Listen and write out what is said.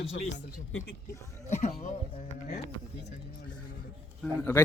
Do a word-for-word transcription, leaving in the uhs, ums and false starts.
Okay.